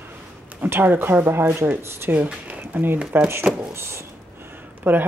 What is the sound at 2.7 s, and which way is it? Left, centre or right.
Speech, right.